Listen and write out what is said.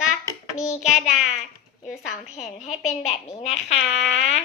ก็มีกระดาษอยู่สองแผ่นให้เป็นแบบนี้นะคะ